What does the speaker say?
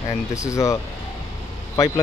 And this is a 5 plus.